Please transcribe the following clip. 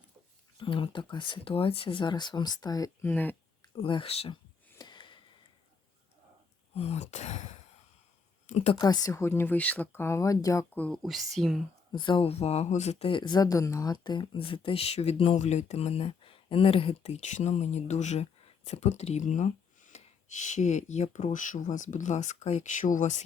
От така ситуація. Зараз вам стане легше. От. Така сьогодні вийшла кава. Дякую усім за увагу, за донати, за те, що відновлюєте мене енергетично. Мені дуже це потрібно. Ще я прошу вас, будь ласка, якщо у вас